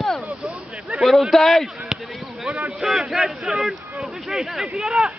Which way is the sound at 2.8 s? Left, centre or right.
Centre.